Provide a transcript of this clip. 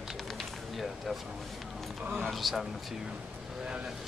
Yeah, definitely. Just having a few.